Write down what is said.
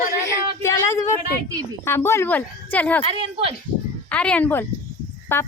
त्यालाच बघते. हा, बोल बोल, चल. ह. आर्यन बोल. आर्यन बोल. पापा.